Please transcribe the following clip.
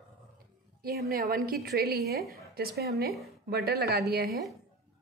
ये हमने ओवन की ट्रे ली है जिस पे हमने बटर लगा दिया है।